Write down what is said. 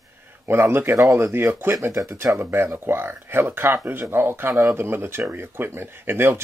When I look at all of the equipment that the Taliban acquired, helicopters and all kind of other military equipment, and they'll